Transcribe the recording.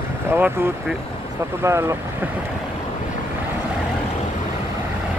Ciao a tutti, è stato bello.